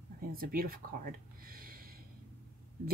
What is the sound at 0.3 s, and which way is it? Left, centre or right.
Speech, right.